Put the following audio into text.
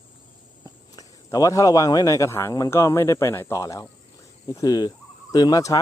แต่ว่าถ้าเราวางไว้ในกระถางมันก็ไม่ได้ไปไหนต่อแล้ว นี่คือตื่นมาเช้า